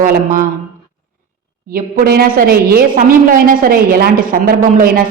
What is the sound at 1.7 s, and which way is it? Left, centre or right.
A woman's voice, right.